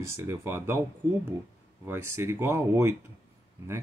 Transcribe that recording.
Elevado ao cubo vai ser igual a 8, né?